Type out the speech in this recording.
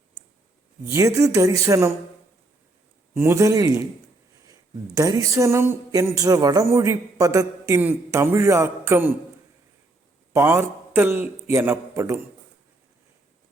எது தரிசனம்? முதலில் தரிசனம் என்ற வடமொழி பதத்தின் தமிழாக்கம் பார்த்தல் எனப்படும்.